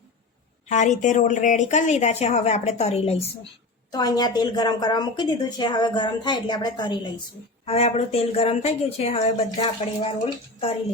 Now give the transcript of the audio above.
આ રીતે role ready કરી લીધા છે. હવે આપણે તરી લઈશું. તો અહીંયા તેલ ગરમ કરવા મૂકી દીધું છે. હવે ગરમ થાય એટલે આપણે તરી લઈશું. હવે આપણું તેલ ગરમ થઈ ગયું છે. હવે બધા આપણે એવા રોલ તરી.